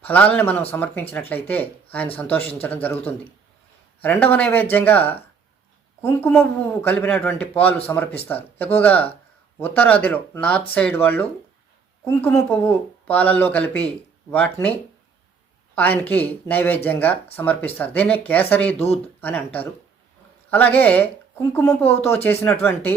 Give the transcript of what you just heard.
ఫలాలను మనం సమర్పించినట్లయితే ఆయన సంతోషించడం జరుగుతుంది. రెండవ నైవేద్యంగా కుంకుమ పువ్వు కలిపినటువంటి పాలు సమర్పిస్తారు. ఎక్కువగా ఉత్తరాదిలో నార్త్ సైడ్ వాళ్ళు కుంకుమ పువ్వు పాలల్లో కలిపి వాటిని ఆయనకి నైవేద్యంగా సమర్పిస్తారు. దీన్నే కేసరి దూద్ అని అంటారు. అలాగే కుంకుమ పువ్వుతో చేసినటువంటి